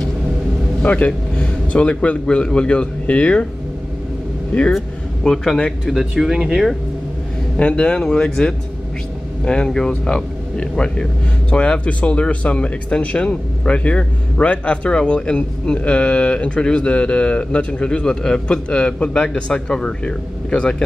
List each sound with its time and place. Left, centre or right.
0.8 s a man's voice: left
4.7 s speech: centre
7.5 s speech: left